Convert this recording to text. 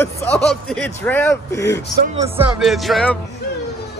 What's up, there, Trev? Show me what's up there, Trev.